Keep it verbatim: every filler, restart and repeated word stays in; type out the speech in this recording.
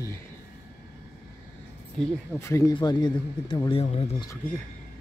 ठीक है। अब फ्रिंगी पानी है, देखो कितना बढ़िया हो रहा है दोस्तों, ठीक है।